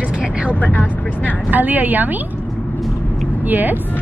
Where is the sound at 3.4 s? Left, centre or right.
Right.